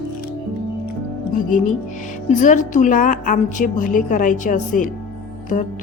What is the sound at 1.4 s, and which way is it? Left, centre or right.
A woman's voice, left.